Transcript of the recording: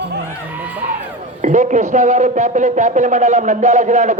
D Krishna గారు, ప్యాపిలి మండలం, నంద్యాల జిల్లా.